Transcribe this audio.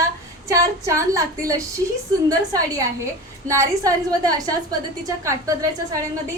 चार चांद लागतील अशी ही सुंदर साडी आहे. नारी साडीजमध्ये अशाच पद्धतीच्या काठपदराच्या साड्यांमध्ये.